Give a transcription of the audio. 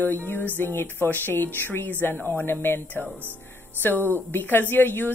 You're using it for shade trees and ornamentals. So because you're